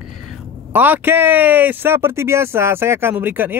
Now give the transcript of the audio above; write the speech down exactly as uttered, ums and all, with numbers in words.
Oke, seperti biasa saya akan memberikan.